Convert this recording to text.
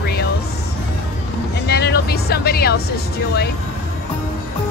Reels. And then it'll be somebody else's joy.